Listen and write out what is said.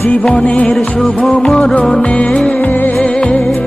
জীবনের শুভ মরণে।